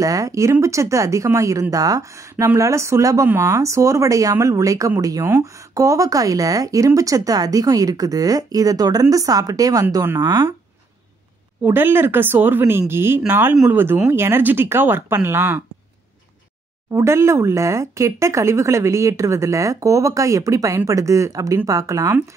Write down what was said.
இரும்புச்சத்து அதிகமாக இருந்தால் நம்மளால் சுலபமாக சோர்வடையாமல் உழைக்க முடியும். கோவக்காயில் இரும்புச்சத்து அதிகம் இருக்குது. இதை தொடர்ந்து சாப்பிட்டுட்டே வந்தோன்னா உடல்ல இருக்க சோர்வு நீங்கி நாள் முழுவதும் எனர்ஜெட்டிக்காக ஒர்க் பண்ணலாம். உடல்ல உள்ள கெட்ட கழிவுகளை வெளியேற்றுவதில் கோவக்காய் எப்படி பயன்படுது அப்படின்னு பார்க்கலாம்.